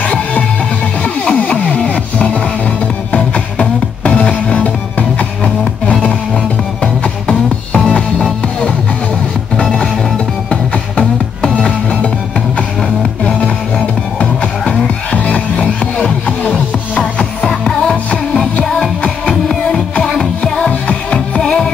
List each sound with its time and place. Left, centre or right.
0.0 s music: left
7.9 s music: left
13.3 s music: centre
16.4 s music: centre
19.6 s music: centre